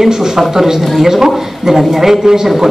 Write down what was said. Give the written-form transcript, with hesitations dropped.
Sus factores de riesgo de la diabetes, el